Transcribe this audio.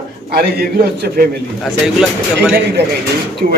আর এই যেগুলো হচ্ছে ফ্যামিলি। আচ্ছা, এগুলা মানে দেখাই একটু।